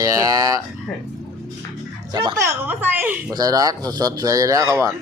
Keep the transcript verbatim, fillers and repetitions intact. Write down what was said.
ฟิลเตอร์ก็มาใส่ บ่ใส่รักสดๆสวยอยู่แล้วเขาบอก